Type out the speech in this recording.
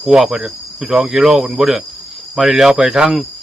กว่าพุ่น 2 กิโลพุ่นบ่เด้อ มาได้แล้วไปทาง